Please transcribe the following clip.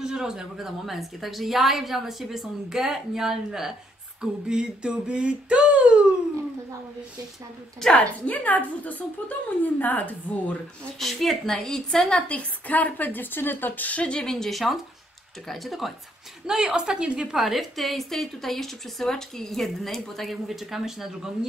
Duży rozmiar, bo wiadomo, męskie. Także ja je wzięłam dla siebie, są genialne. Scooby-Dooby-Doo! Jak to założyć gdzieś na dwór? To Czad, nie na dwór, to są po domu, nie na dwór. Świetne. I cena tych skarpet, dziewczyny, to 3,90. Czekajcie do końca. No i ostatnie dwie pary, z tej tutaj jeszcze przesyłeczki jednej, bo tak jak mówię, czekamy jeszcze na drugą.